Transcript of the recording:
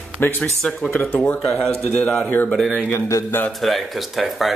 Makes me sick looking at the work I has to did out here, but it ain't getting done today because today Friday.